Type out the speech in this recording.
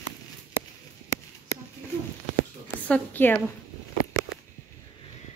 सकियो अब।